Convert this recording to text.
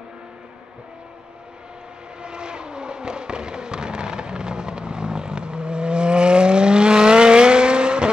(no speech)